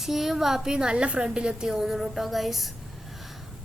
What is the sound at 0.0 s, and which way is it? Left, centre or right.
A woman's voice, centre.